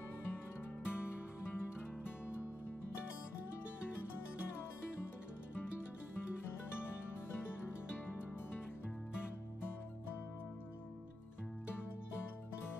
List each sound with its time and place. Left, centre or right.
0.8 s music: left